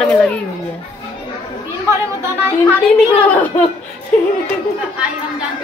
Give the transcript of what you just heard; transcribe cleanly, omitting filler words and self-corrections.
में लगी हुई है। तीन भरे को दाना। तीन तीन को। आई हम जानते।